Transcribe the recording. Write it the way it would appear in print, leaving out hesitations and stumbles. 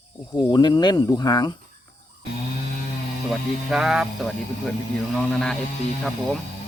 โอ้โห เน้นๆ ดูหาง สวัสดีครับ สวัสดีเพื่อนๆพี่ๆน้องๆนานา FC ครับผม